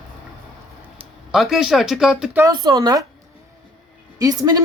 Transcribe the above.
Arkadaşlar, çıkarttıktan sonra ismini